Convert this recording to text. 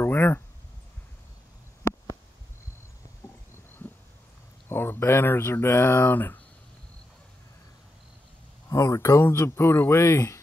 Winter. All the banners are down and all the cones are put away.